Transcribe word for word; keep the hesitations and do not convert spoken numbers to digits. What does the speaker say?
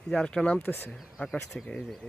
এই যে আরেকটা নামতেছে আকাশ থেকে, এই যে।